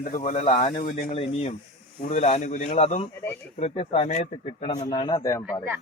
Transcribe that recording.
ഇതുപോലെയുള്ള ആനുകൂല്യങ്ങൾ ഇനിയും കൂടുതൽ ആനുകൂല്യങ്ങൾ അതും കൃത്യസമയത്ത് കിട്ടണമെന്നാണ് അദ്ദേഹം പറയുന്നത്.